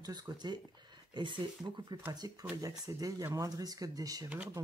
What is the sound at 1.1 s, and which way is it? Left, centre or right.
Speech, right.